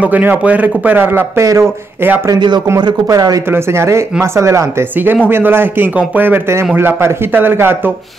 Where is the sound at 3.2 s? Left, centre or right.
Right.